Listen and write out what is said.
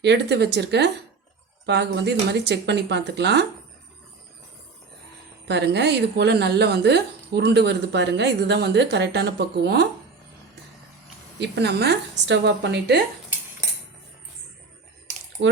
எடுத்து வச்சுருக்க பாகு வந்து இது மாதிரி செக் பண்ணி பார்த்துக்கலாம். பாருங்கள், இது போல் நல்லா வந்து உருண்டு வருது பாருங்கள். இதுதான் வந்து கரெக்டான பக்குவம். இப்போ நம்ம ஸ்டவ் ஆஃப் பண்ணிவிட்டு.